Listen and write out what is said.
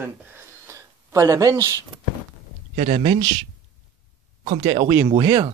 Weil der Mensch, ja, der Mensch kommt ja auch irgendwo her.